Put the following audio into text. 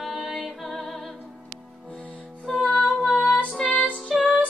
I have. The worst is just.